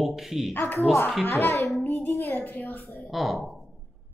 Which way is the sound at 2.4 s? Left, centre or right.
Left.